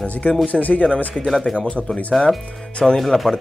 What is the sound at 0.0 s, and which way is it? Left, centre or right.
Speech, left.